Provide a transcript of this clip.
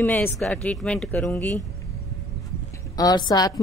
मैं इसका ट्रीटमेंट करूंगी और साथ।